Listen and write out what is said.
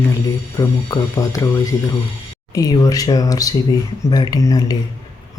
ನಲ್ಲಿ ಪ್ರಮುಖ ಪಾತ್ರ ವಹಿಸಿದರು. ಈ ವರ್ಷ ಆರ್ಸಿಬಿ ಬ್ಯಾಟಿಂಗ್ನಲ್ಲಿ.